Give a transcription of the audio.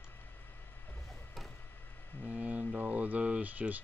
And all of those just